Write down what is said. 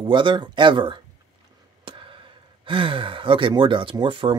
Weather ever. Okay, more dots, more firmware.